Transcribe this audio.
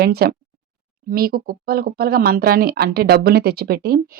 Friends, మీకు కుప్పలు కుప్పలుగా మంత్రాన్ని అంటే డబ్బుల్ని తెచ్చిపెట్టి.